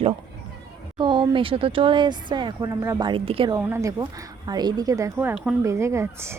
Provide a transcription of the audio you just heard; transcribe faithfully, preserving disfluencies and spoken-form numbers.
তো মেশো তো চলে এসছে, এখন আমরা বাড়ির দিকে রওনা দেব। আর এইদিকে দেখো এখন বেজে গেছে।